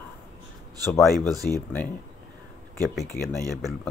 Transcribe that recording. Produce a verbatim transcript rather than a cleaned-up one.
सूबाई वज़ीर ने के पी के ने ये बिल।